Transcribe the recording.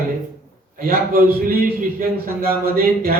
या कळसुली शिक्षण संघामध्ये त्या.